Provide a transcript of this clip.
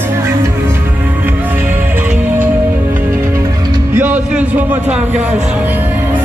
Yo, let's do this one more time, guys.